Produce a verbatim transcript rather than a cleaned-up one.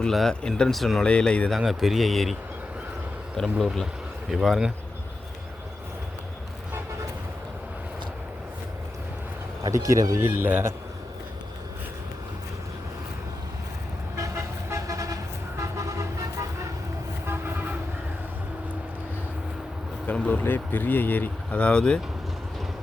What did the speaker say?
ஊரில் என்ட்ரன்ஸில் நுழையில இதுதாங்க பெரிய ஏரி பெரம்பலூரில். இங்க பாருங்க, அடிக்கிற வெயிலில் பெரம்பலூர்லேயே பெரிய ஏரி. அதாவது.